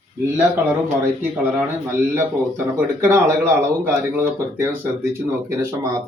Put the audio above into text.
എല്ലാ കളറും വെറൈറ്റി കളറാണ്, നല്ല ക്ലോത്താണ്. അപ്പോൾ എടുക്കുന്ന ആളുകൾ അളവും കാര്യങ്ങളൊക്കെ പ്രത്യേകം ശ്രദ്ധിച്ച് നോക്കിയതിനു ശേഷം മാത്രം.